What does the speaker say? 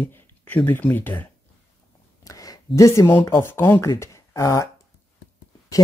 cubic meter. This amount of concrete